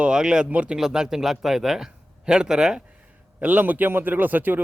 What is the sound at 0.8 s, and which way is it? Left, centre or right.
A man's voice, centre.